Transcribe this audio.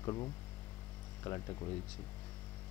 করব, কালারটা করে দিচ্ছি।